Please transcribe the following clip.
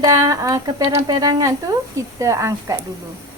Dah keperang-perangan tu kita angkat dulu.